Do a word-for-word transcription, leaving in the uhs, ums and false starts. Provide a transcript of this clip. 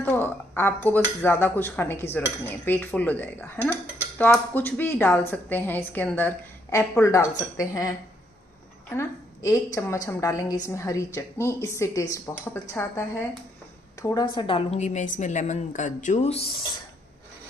तो आपको बस ज़्यादा कुछ खाने की ज़रूरत नहीं है, पेट फुल हो जाएगा, है ना। तो आप कुछ भी डाल सकते हैं इसके अंदर, एप्पल डाल सकते हैं, है ना। एक चम्मच हम डालेंगे इसमें हरी चटनी, इससे टेस्ट बहुत अच्छा आता है। थोड़ा सा डालूंगी मैं इसमें लेमन का जूस।